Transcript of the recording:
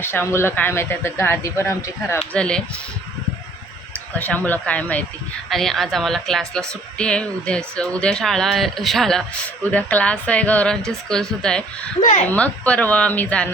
कशामुळं काय माहिती. आता गादी पण आमची खराब झाले, कशामुळं काय माहिती. आणि आज आम्हाला क्लासला सुट्टी आहे. उद्या शाळा, उद्या क्लास आहे, गौरांची स्कूलसुद्धा आहे. आणि मग परवा आम्ही जाणार.